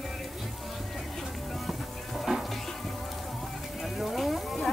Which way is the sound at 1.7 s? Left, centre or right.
Centre.